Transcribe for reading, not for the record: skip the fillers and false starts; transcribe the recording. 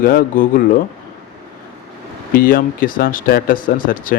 గూగుల్లో PM Kisan status అని search చేయండి.